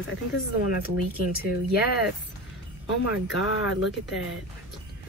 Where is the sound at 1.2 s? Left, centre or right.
Left.